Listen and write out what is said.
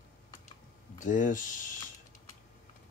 This.